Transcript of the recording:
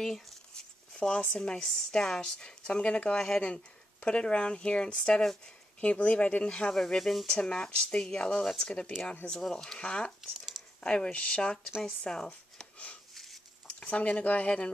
Floss in my stash, so I'm going to go ahead and put it around here instead of, can you believe I didn't have a ribbon to match the yellow that's going to be on his little hat? I was shocked myself. So I'm going to go ahead and